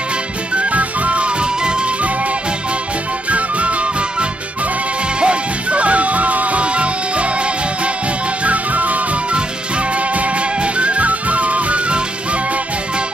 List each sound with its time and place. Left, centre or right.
0.6 s music: right
3.3 s music: right